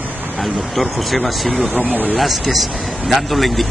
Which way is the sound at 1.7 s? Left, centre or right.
Right.